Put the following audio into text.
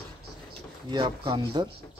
ये आपका अंदर।